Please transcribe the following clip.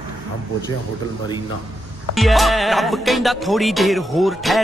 हम पहुंचे हैं होटल मरीना। रब कहंदा थोड़ी देर होर ठहर।